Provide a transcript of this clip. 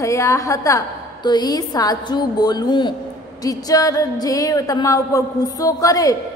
થયા હતા. તો એ સાચું બોલવું. ટીચર જે તમારા ઉપર ગુસ્સો કરે.